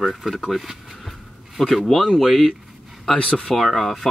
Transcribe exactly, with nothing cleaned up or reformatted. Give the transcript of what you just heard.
For the clip. Okay, one way I so far uh,